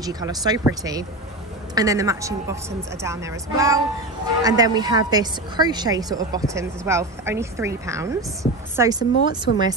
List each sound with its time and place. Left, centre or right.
0.0 s a woman's voice: centre
9.5 s speech: left